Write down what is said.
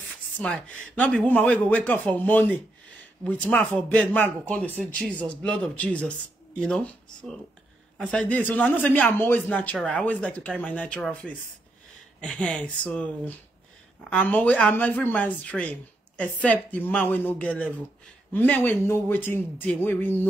Smile. Not be woman wey go wake up for morning with man for bed, man go come dey say, "Jesus, blood of Jesus," you know. So as I did, so now I know say me, I'm always natural. I always like to carry my natural face. So I'm every man's dream, except the man wey no get level. Men wey know wetin dey, wey we know.